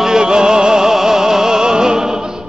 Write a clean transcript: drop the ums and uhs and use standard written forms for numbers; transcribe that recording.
Llegar.